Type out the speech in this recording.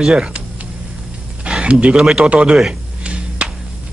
Manager. Hindi ko na may totodo eh.